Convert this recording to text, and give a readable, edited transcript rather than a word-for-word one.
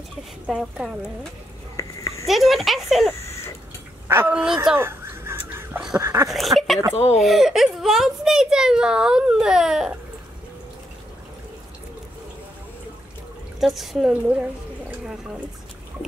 Even bij elkaar mengen. Dit wordt echt een... Oh, niet al. Let op. Het valt steeds uit mijn handen. Dat is mijn moeder haar hand.